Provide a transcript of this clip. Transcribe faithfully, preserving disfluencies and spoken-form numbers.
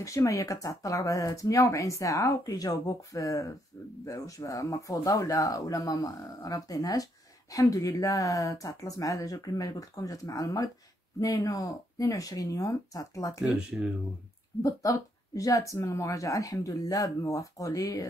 داكشي ما هي كتعطل ثمانية وأربعين ساعة وكيجاوبوك في واش مرفوضة ولا ولا ما رابطينهاش. الحمد لله تعطلت مع، كما قلت لكم، جات مع المرض اثنين وعشرين يوم تعطلت لي بالضبط. جات من المراجعة الحمد لله موافقوا لي.